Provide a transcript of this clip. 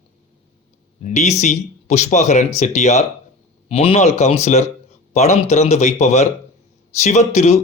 DC Pushpakaran Chettiar, முன்னாள் councillor. படம் திறந்து வைப்பவர் சிவத்திரு.